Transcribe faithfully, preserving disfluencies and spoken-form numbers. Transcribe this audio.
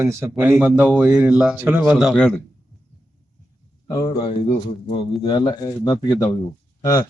ಹೆಂಗ್ ಬಂದವು ಏನಿಲ್ಲ? ಚಲೋ ಬಂದಾವ. ಹೇಳ್ರಿ. ಇದು ಇದೆಲ್ಲ ಮೆತ್ತಗಿದ್ದಾವ ಇವು. ಹಾ.